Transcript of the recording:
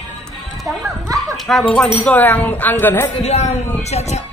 Hai bố con chúng tôi đang ăn gần hết cái đĩa.